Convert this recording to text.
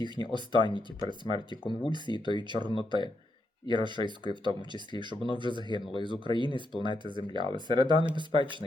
Їхні останні ті передсмерті конвульсії, тої чорноти, і рашистської в тому числі, щоб воно вже згинуло із України, і з планети Земля. Але середа небезпечна.